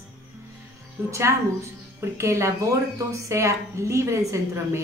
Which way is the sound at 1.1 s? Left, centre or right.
Right.